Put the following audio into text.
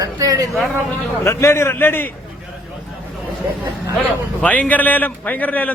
Red lady, red lady. ഭയങ്കര ലേലം, ഭയങ്കര ലേലം.